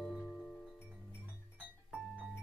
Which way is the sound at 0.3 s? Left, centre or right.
Centre.